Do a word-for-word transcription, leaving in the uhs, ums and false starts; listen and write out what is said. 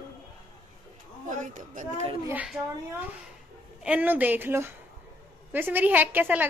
अभी तो बंद कर दिया। इन्नू देख लो। वैसे मेरी हैक कैसा लगा?